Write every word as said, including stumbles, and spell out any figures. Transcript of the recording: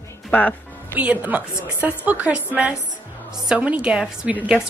Buff. We had the most successful Christmas. So many gifts. We did gifts.